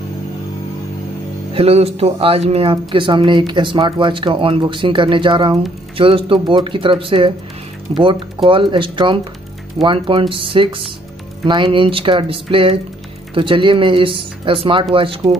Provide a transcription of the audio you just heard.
Hello दोस्तों, आज मैं आपके सामने एक स्मार्ट वॉच का अनबॉक्सिंग करने जा रहा हूं, जो दोस्तों बोट की तरफ से है। Boat call stump 1.69 inch का डिस्प्ले है। तो चलिए मैं इस स्मार्ट वॉच को